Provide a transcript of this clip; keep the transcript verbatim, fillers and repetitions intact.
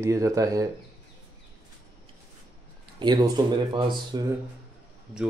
दिया जाता है। ये दोस्तों मेरे पास जो।